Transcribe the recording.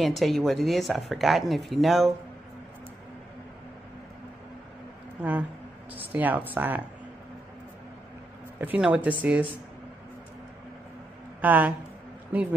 Can't tell you what it is. I've forgotten. If you know, just the outside. If you know what this is, leave me.